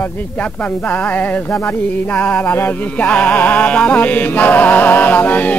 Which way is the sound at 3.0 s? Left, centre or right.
Left.